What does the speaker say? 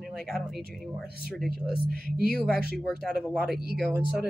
You're like, I don't need you anymore. It's ridiculous. You've actually worked out of a lot of ego, and so